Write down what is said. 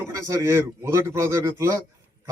ఒకటేసారి ఏరు మొదటి ప్రాధాన్యతలో.